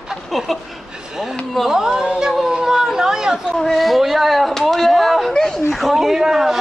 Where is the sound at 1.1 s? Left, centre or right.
Centre.